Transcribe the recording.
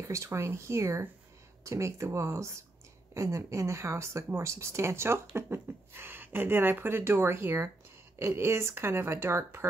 Twine here to make the walls and the house look more substantial. And then I put a door here. It is kind of a dark purple.